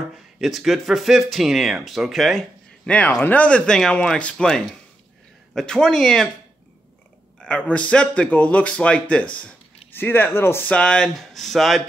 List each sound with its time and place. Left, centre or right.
0.4 s speech: centre
2.9 s speech: centre
7.3 s speech: centre
9.9 s speech: left
10.6 s speech: centre
11.1 s speech: centre